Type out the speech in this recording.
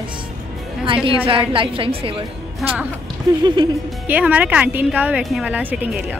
Aunty is our life time saver. हाँ। ये हमारा कैंटीन का बैठने वाला सिटिंग एरिया।